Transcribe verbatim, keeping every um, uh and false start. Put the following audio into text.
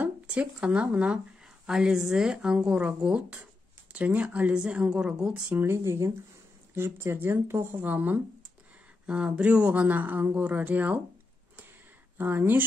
Тек қана мына Ализе Ангора Голд және Ализе Ангора Голд Симли деген жіптерден тоқығанмын. Біреуі ғана Ангора Реал. Не.